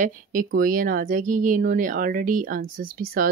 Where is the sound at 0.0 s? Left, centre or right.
Right.